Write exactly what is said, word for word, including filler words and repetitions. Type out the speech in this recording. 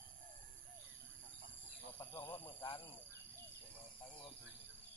ปันช่วงรถเหมือนกัน ตั้งรถ